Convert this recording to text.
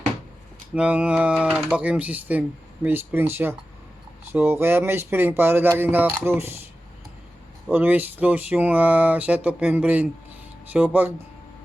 ng vacuum system. May spring siya. So kaya may spring para laging naka-close. Always close yung shut off membrane. So pag